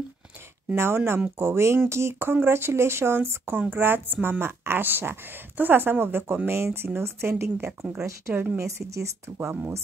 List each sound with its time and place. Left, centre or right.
0.7 s a woman's voice: right
8.5 s speech: right